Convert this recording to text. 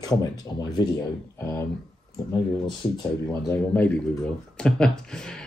Comment on my video that maybe we'll see Toby one day, or maybe we will.